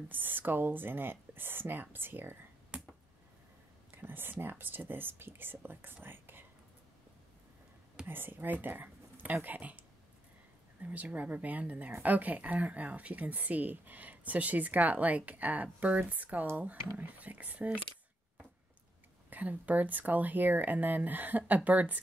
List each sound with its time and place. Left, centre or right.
0.1 s speech: right
3.9 s speech: right
6.0 s whispering: right
8.1 s speech: right
19.3 s speech: right